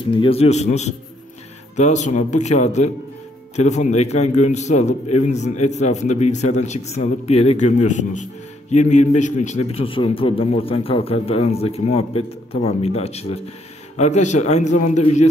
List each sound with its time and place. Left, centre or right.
0.0 s a man's voice: left